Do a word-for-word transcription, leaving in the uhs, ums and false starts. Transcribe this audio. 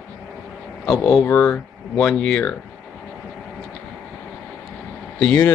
of over one year. The unit